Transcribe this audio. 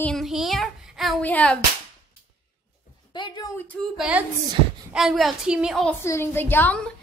In here, and we have bedroom with two beds, and we have Timmy off feeding the gun.